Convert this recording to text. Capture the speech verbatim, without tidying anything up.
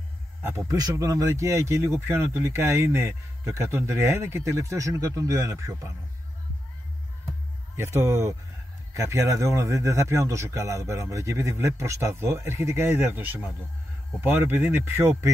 Από πίσω από τον Αμβρακέα και λίγο πιο ανατολικά είναι το εκατόν τρία ένα και τελευταίος είναι το εκατόν δύο ένα πιο πάνω. Γι' αυτό κάποια ραδιόφωνα δεν, δεν θα πιάνουν τόσο καλά εδώ πέρα Αμβρακέα, επειδή βλέπει προς τα δω, έρχεται καλύτερα το σήμα του. Ο Power επειδή είναι πιο πίσω.